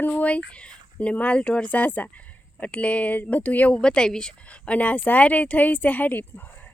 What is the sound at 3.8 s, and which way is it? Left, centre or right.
A woman's voice, centre.